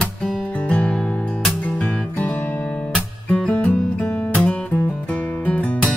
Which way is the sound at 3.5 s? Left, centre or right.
Left.